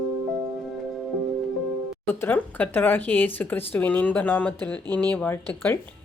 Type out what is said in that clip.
ஸ்தோத்திரம். கர்த்தராகிய இயேசு கிறிஸ்துவின் இன்ப நாமத்தில் இனிய வாழ்த்துக்கள்.